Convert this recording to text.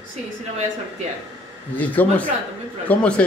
Sí, sí lo voy a sortear. ¿Y cómo Muy pronto, muy pronto.